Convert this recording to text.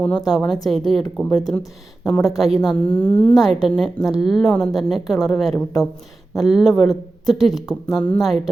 3 തവണ ചെയ്ത് എടുക്കുമ്പോഴത്തേനും നമ്മുടെ കൈ നന്നായിട്ട് തന്നെ നല്ലോണം തന്നെ കളറ് വരും കേട്ടോ. നല്ല വെളുത്തിട്ടിരിക്കും നന്നായിട്ട്.